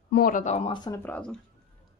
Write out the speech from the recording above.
Mora da vam ostane prazan.